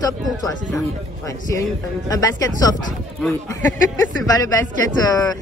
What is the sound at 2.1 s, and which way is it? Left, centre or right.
Speech, centre.